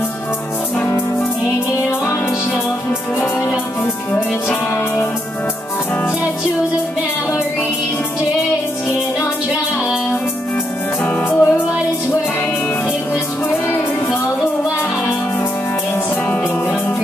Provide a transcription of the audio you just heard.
Hanging on a shelf of good up and good time. Tattoos of memories and dead skin on trial. For what it's worth, it was worth all the while. It's something.